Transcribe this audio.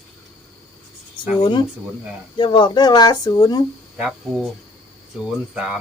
ศูนย์ ศูนย์ เออ อย่าบอกได้ว่าศูนย์ จับคู่ 03